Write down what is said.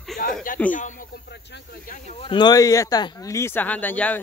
Ya vamos a comprar chanclas ya y ahora. No, y estas lisas andan ya.